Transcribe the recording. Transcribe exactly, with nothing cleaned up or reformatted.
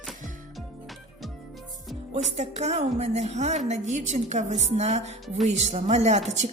Ось така у мене гарна дівчинка весна вийшла. Малята.